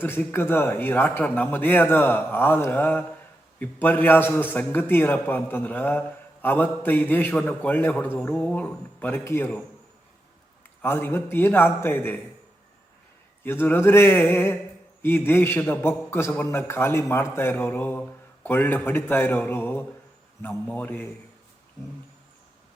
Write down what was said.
ಸಿಕ್ಕದ, ಈ ರಾಷ್ಟ್ರ ನಮ್ಮದೇ ಅದ. ಆದ್ರೆ ವಿಪರ್ಯಾಸದ ಸಂಗತಿ ಏನಪ್ಪ ಅಂತಂದ್ರೆ, ಅವತ್ತು ಈ ದೇಶವನ್ನು ಕೊಳ್ಳೆ ಹೊಡೆದವರು ಪರಕೀಯರು. ಆದರೆ ಇವತ್ತೇನು ಆಗ್ತಾ ಇದೆ? ಎದುರೆದುರೇ ಈ ದೇಶದ ಬೊಕ್ಕಸವನ್ನು ಖಾಲಿ ಮಾಡ್ತಾ ಇರೋರು, ಕೊಳ್ಳೆ ಹೊಡಿತಾ ಇರೋರು ನಮ್ಮವರೇ.